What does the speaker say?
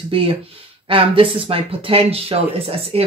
To be, this is my potential. It's as if